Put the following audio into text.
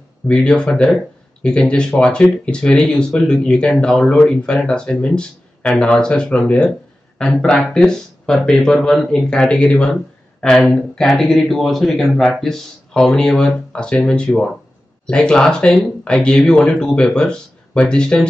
video for that. You can just watch it. It's very useful. You can download infinite assignments and answers from there and practice for paper 1 in category 1 and category 2 also. You can practice how many ever assignments you want. Like last time, I gave you only 2 papers, but this time